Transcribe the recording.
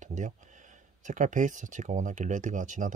같은데요. 색깔 베이스 자체가 워낙에 레드가 진하다.